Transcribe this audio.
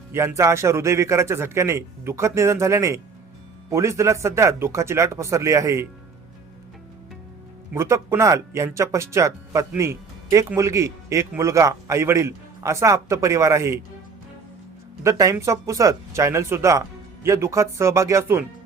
यांचा अशा हृदयविकाराच्या झटक्याने दुःखद निधन झाल्याने पोलीस दलात सध्या दुःखाची लाट पसरली आहे. मृतक कुणाल यांच्या पश्चात पत्नी, एक मुलगी, एक मुलगा, आईवडील असा आप्त परिवार आहे. The times of Pusad channel सुद्धा या दुःखात सहभागी असून.